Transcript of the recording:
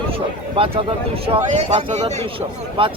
200, 5200, 5200, 5।